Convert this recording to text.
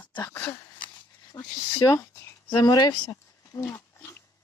Так. Все, заморився? Ні.